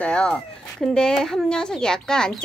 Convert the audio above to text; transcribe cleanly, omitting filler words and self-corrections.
근데 한 녀석이 약간 안